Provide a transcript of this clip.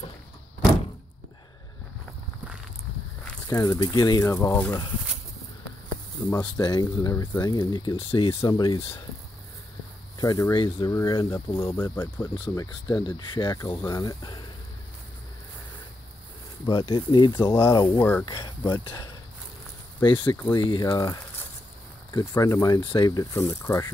It's kind of the beginning of all the Mustangs and everything, and you can see somebody's tried to raise the rear end up a little bit by putting some extended shackles on it. But it needs a lot of work, but basically a good friend of mine saved it from the crusher.